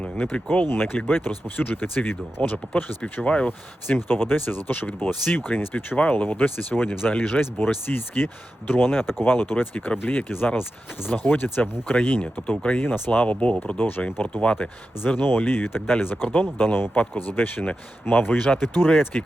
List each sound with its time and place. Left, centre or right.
0.2 s speech: left
0.7 s speech: left
3.2 s speech: left
3.8 s speech: left
13.7 s speech: left
14.3 s speech: left
15.0 s speech: left